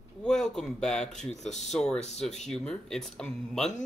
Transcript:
Welcome back to Thesaurus of Humor. It's Monday.